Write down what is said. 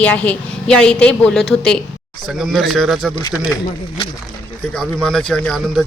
आहे. यावेळी ते बोलत होते. संगमनेर शहराच्या दृष्टीने एक अभिमानाची आणि आनंदाची.